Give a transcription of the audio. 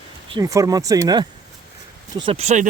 Informacyjne. Tu se przejdę.